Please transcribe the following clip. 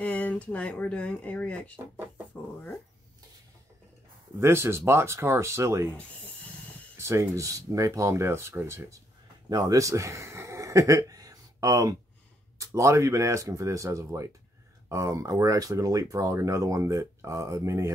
And tonight we're doing a reaction for... This is Boxcar Silly sings Napalm Death's Greatest Hits. Now this, a lot of you have been asking for this as of late. We're actually going to leapfrog another one that many